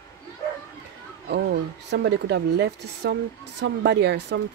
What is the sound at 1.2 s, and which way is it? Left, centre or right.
Speech, right.